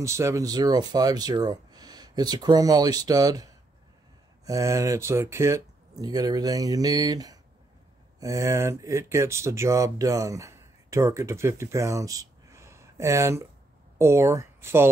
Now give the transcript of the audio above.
7050. It's a chromoly stud, and it's a kit. You get everything you need, and it gets the job done. Torque it to 50 pounds, and or follow.